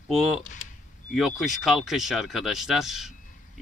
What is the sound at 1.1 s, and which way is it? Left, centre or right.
Speech, centre.